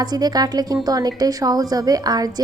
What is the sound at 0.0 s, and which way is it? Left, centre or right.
A woman's voice, right.